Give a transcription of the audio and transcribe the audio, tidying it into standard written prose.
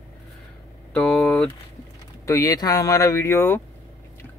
तो ये था हमारा वीडियो।